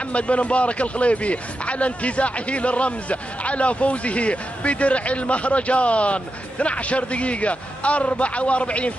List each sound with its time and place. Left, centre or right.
0.1 s a man's voice: left